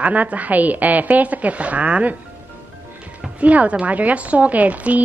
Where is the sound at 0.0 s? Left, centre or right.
Right.